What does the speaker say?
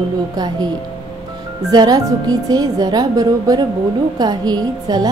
बोलू काही, जरा चुकीचे जरा बरोबर बोलू काही, चला.